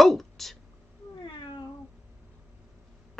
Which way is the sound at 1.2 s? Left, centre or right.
Left.